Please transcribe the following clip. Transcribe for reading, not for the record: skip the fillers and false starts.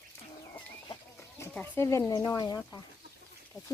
นี่ค่ะเซเว่นน้อยๆเนาะค่ะ